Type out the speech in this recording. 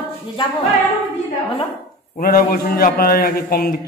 যাবো বলো। ওনারা বলছেন যে আপনারা নাকি কম।